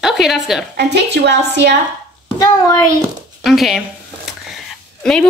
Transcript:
Okay, that's good. And thank you, Elsia. Don't worry. Okay. Maybe.